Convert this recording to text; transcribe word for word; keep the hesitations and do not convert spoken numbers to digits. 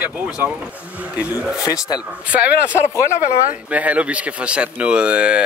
Jeg bor i sommer. Det er lyden af fest, Albert. Så er vi der, så er der bryllup, eller hvad? Men hallo, vi skal få sat noget.